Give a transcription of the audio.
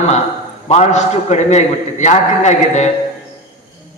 ಬಹಳಷ್ಟು ಕಡಿಮೆ ಆಗಿಬಿಟ್ಟಿದೆ. ಯಾಕೆ ಹಂಗಾಗಿದೆ?